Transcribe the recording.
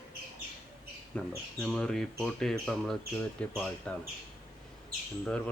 കണ്ടോ, നമ്മൾ റീപ്പോർട്ട് ചെയ്യുമ്പോൾ നമ്മൾക്ക് പറ്റിയ പാൾട്ടാണ്. എന്തോ ഒരു.